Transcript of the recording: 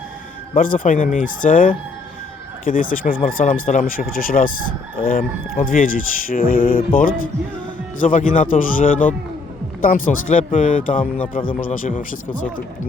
Bardzo fajne miejsce. Kiedy jesteśmy w Marsa Alam, staramy się chociaż raz odwiedzić port. Z uwagi na to, że no, tam są sklepy, tam naprawdę można się we wszystko, co